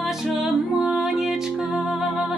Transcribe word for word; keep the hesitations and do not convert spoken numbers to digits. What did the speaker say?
Наша Манечка.